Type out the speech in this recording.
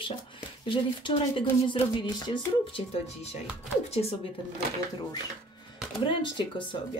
Jeżeli wczoraj tego nie zrobiliście, zróbcie to dzisiaj. Kupcie sobie ten bukiet róż. Wręczcie go sobie.